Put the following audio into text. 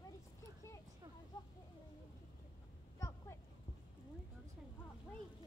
Ready to kick it? I drop it and then you kick it. Go quick. Wait.